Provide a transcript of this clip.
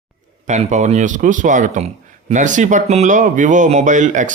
Pen power న్యూస్కు స్వాగతం. నర్సీపట్నంలో Vivo mobile.